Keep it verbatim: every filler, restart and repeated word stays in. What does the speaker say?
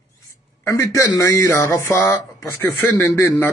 Invité na yira aga fa parce que fen den na.